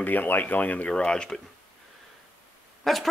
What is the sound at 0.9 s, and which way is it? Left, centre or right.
Speech, centre.